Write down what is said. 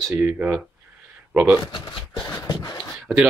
To you, Robert. I did.